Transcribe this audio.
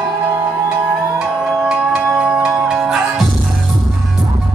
(no speech)